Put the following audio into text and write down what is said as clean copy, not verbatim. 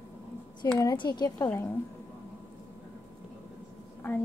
So you're going to take your filling and